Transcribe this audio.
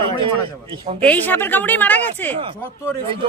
এই সাপের কামড়েই মারা গেছে। যত।